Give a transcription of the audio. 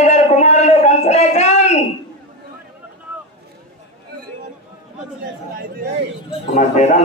గారి కుమారులు కన్సలేషన్.